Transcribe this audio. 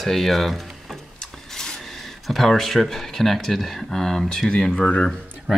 A power strip connected to the inverter. Right.